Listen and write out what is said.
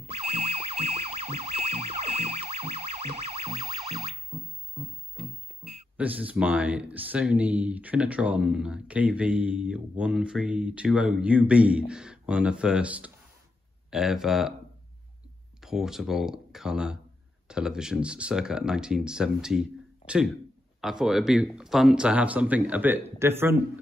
This is my Sony Trinitron KV1320UB, one of the first ever portable colour televisions, circa 1972. I thought it'd be fun to have something a bit different.